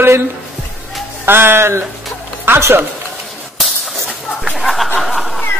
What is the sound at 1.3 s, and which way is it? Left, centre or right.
A man's voice, right.